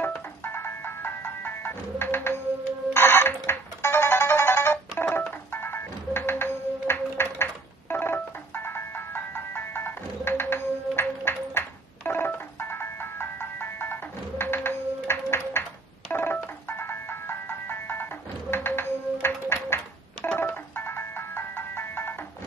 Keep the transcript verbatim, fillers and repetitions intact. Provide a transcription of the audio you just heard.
(no speech)